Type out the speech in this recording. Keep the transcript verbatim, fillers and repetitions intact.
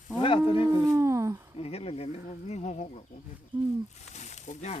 เลยเอาตัวนี้ไป เฮ็ดเล่นๆนี่บ่มีหกหกหรอกผมเฮ็ด อืม ผมย่าง